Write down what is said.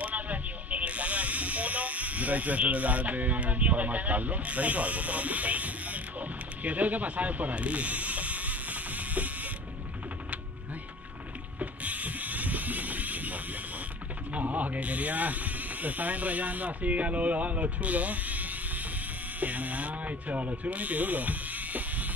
¿Qué te ha dicho eso para marcarlo? ¿Te ha dicho algo? Que tengo que pasar por allí. Ay. No, que quería... Lo estaba enrollando así a lo chulo. Y me ha dicho a lo chulo ni pirulo.